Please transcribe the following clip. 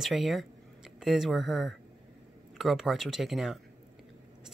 This right here, this is where her girl parts were taken out.